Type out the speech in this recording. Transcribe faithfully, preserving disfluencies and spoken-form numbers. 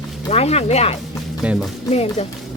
หลายห่างเลยอ้าย แม่นบ่ แม่นจ้ะ